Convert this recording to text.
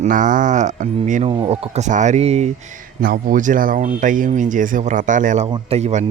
నేను ఒక్కొక్కసారి నా పూజలు ఎలా ఉంటాయి, మేము చేసే వ్రతాలు ఎలా ఉంటాయి, ఇవన్నీ.